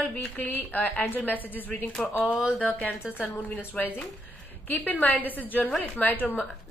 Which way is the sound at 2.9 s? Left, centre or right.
Left.